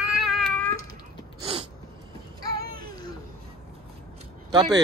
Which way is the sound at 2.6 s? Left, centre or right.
Right.